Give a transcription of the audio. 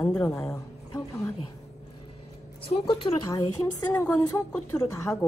만들어놔요. 평평하게. 손끝으로 다 해. 힘쓰는 거는 손끝으로 다 하고.